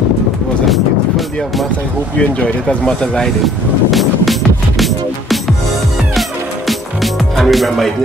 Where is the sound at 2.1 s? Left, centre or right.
Left.